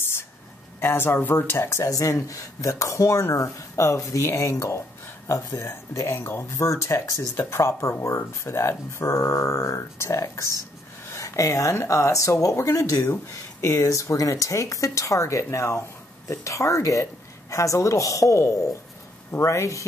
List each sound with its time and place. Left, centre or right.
0.7 s speech: left